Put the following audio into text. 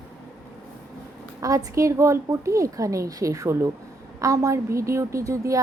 আজকের গল্পটি এখানেই শেষ হলো। আমার ভিডিওটি যদি